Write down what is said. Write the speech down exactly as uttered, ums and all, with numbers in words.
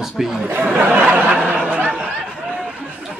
Ce pays.